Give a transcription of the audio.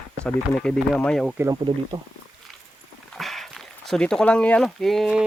Sabi po ni kaibigan Maya, okay lang po daw dito. So dito ko lang.